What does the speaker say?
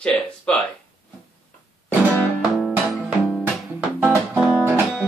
Cheers, bye.